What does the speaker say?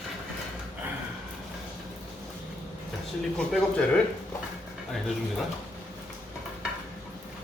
자, 실리콘 백업재를 안에 넣어줍니다.